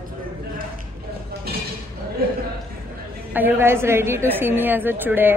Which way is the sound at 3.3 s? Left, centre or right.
Centre.